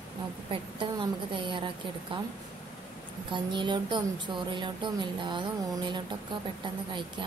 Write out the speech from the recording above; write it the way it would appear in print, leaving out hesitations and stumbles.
അപ്പോൾ പെട്ടെന്ന് നമുക്ക് തയ്യാറാക്കിയെടുക്കാം. കഞ്ഞിയിലോട്ടും ചോറിലോട്ടും എല്ലാതും ഊണിലോട്ടൊക്കെ പെട്ടെന്ന് കഴിക്കാം.